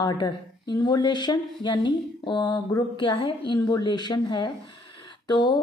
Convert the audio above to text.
Order. इन्वोलेशन यानी group क्या है, इन्वोलेशन है। तो।